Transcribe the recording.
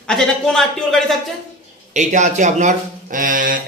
আচ্ছা, এটা কোন আরটিওর গাড়ি থাকছে? এইটা আছে আপনার।